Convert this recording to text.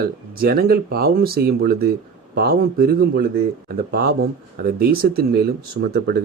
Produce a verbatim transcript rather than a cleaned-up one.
ஜனங்கள் பாவம் செய்யும் பொழுது, பாவம் பெருகும் பொழுது, அந்த பாவம் அந்த தேசத்தின் மேலும் சுமத்தப்படுகிறது.